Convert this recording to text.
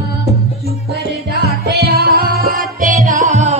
शुक्र दातेआ तेरा।